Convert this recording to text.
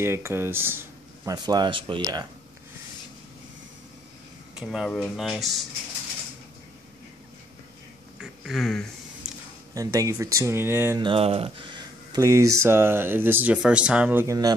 It because my flash, but yeah, came out real nice. And thank you for tuning in. Please, if this is your first time looking at